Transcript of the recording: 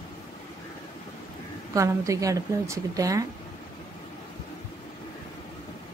குழம்பு தூக்கி அடுப்பில் வச்சுக்கிட்டேன்.